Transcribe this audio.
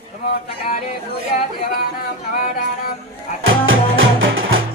సుముహూర్తకాలే సూర్య దేవానాం నవాడానాం.